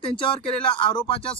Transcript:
त्यांच्यावर केलेल्या आरोपाच्या.